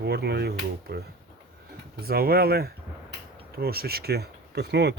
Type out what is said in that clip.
Затворної групи. Завели трошечки, пихнули.